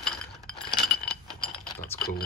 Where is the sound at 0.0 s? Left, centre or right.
Centre.